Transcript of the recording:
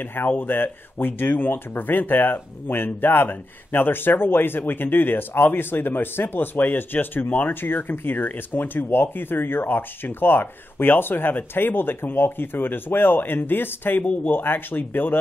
And how that we do want to prevent that when diving. Now, there's several ways that we can do this. Obviously, the most simplest way is just to monitor your computer. It's going to walk you through your oxygen clock. We also have a table that can walk you through it as well, and this table will actually build